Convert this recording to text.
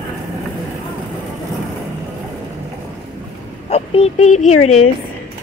Oh, beep, beep. Here it is.